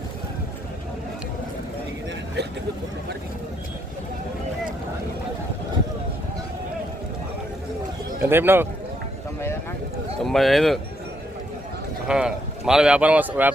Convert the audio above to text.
ఎంత చెప్పినావు? 95. మాల వ్యాపారం.